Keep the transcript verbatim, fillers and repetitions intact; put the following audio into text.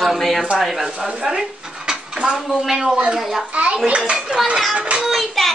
On meidän päivän sankari. Mango melonia ja... Äiti, tuolla on muita.